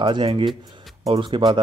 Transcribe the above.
आ जाएंगे और उसके बाद।